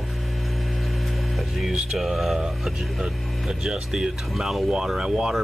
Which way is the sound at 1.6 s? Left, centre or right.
Centre.